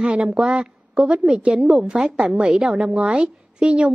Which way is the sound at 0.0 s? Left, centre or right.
Centre.